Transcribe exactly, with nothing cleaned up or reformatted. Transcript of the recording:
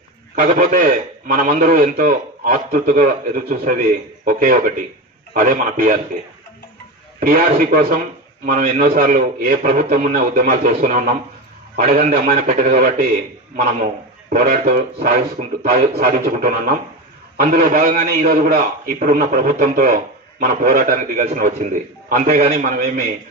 కాకపోతే మనమందరూ ఎంతో ఆతృతగా ఎదురు చూసేది ఒకే ఒకటి, అదే మన పిఆర్సీ. పిఆర్సీ కోసం మనం ఎన్నోసార్లు ఏ ప్రభుత్వం ఉన్న ఉద్యమాలు చేస్తూనే ఉన్నాం. అడగంది అమ్మాయిన పెట్టేది కాబట్టి మనము పోరాడుతూ సాధించుకుంటూ సాధించుకుంటూనే ఉన్నాం. అందులో భాగంగానే ఈ రోజు కూడా ఇప్పుడున్న ప్రభుత్వంతో మన పోరాటానికి దిగాల్సిన వచ్చింది. అంతేగాని మనం ఏమి.